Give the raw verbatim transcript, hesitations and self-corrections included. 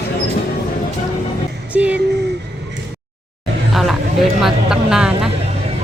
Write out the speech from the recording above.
จิน เอาล่ะ เดินมาตั้งนานนะ